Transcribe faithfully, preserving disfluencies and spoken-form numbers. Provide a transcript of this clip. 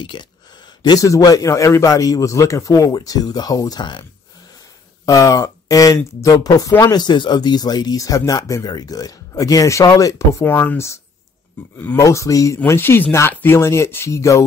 This is what, you know, everybody was looking forward to the whole time. Uh, and the performances of these ladies have not been very good. Again, Charlotte performs mostly when she's not feeling it, she goes.